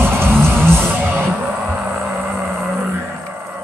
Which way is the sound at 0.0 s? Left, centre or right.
Right.